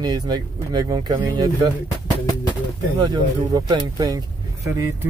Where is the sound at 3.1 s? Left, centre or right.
Centre.